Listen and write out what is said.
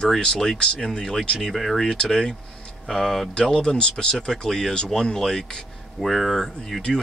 Various lakes in the Lake Geneva area today. Delavan specifically is one lake where you do